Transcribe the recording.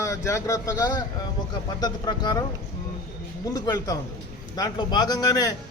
జాగ్రత్తగా ఒక పద్ధతి ప్రకారం ముందుకు వెళ్తూ ఉంది. దాంట్లో భాగంగానే.